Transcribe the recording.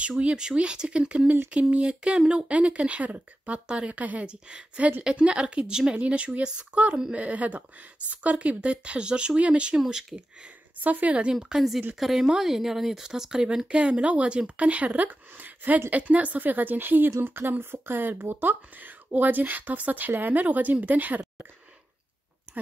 بشوية بشوية حتى كنكمل الكمية كاملة وأنا كنحرك بهذه الطريقة هذه. في هذه الأثناء راه كيتجمع لينا شوية السكر، هذا السكر كيبدا يتحجر شوية ماشي مشكل. صافي غادي نبقى نزيد الكريمة، يعني راني ضفتها تقريبا كاملة، وغادي نبقى نحرك. في هذه الأثناء صافي غادي نحيد المقله من فوق البوطه وغادي نحطها في سطح العمل وغادي نبدا نحرك.